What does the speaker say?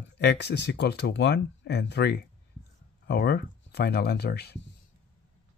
X is equal to 1 and 3, our final answers.